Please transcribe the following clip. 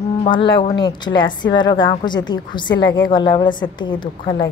ଭଲ ଲାଗୁନି ଆକ୍ଚୁଆଲି। ଆସିବାର ଗାଁକୁ ଯେତିକି ଖୁସି ଲାଗେ, ଗଲାବେଳେ ସେତିକି ଦୁଃଖ ଲାଗେ।